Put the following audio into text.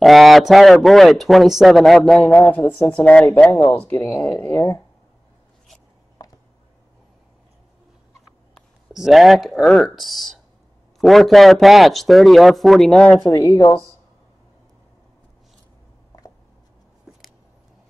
Tyler Boyd, 27 of 99 for the Cincinnati Bengals, getting a hit here. Zach Ertz, 4-color patch, 30 of 49 for the Eagles.